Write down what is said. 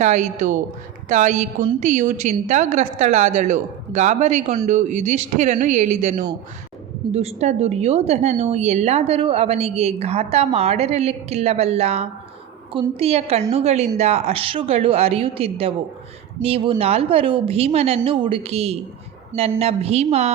ಆಯಿತು. ತಾಯಿ ಕುಂತಿಯು ಚಿಂತಾಗ್ರಸ್ತಳಾದಳು. ಗಾಬರಿಗೊಂಡು ಯುಧಿಷ್ಠಿರನು ಹೇಳಿದನು. ದುಷ್ಟ ದುರ್ಯೋಧನನು ಎಲ್ಲಾದರೂ ಅವನಿಗೆ ಘಾತ ಮಾಡಿರಲಿಕ್ಕಿಲ್ಲವಲ್ಲ? ಕುಂತಿಯ ಕಣ್ಣುಗಳಿಂದ ಅಶ್ರುಗಳು ಹರಿಯುತ್ತಿದ್ದವು. ನೀವು ನಾಲ್ವರು ಭೀಮನನ್ನು ಹುಡುಕಿ. ನನ್ನ ಭೀಮ.